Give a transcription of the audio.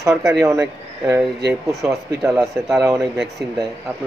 সরকারি অনেক যে পশু হসপিটাল আছে তারা অনেক ভ্যাকসিন দেয়। আপনারা।